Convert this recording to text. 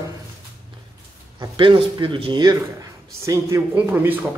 Apenas pelo dinheiro, cara, sem ter o compromisso com a